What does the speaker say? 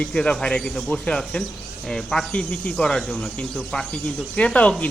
বিক্রেতা ভাইরা কিন্তু বসে আছেন পাখি বিক্রি করার জন্য, কিন্তু পাখি কিন্তু ক্রেতাও।